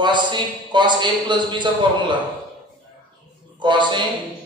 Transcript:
Cos C, cos A plus B चा formula cos A.